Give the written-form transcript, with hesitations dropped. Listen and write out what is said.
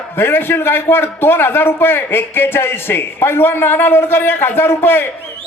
धैर्यशील गायकवाड 2000 रुपये. 4100. पैलवान नाना लोणकर 1000 रुपये.